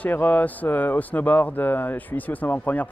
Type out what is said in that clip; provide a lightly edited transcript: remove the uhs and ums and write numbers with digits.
Chez Ross, au snowboard, je suis ici au snowboard première.